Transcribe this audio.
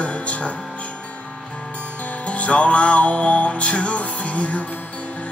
Touch is all I want to feel.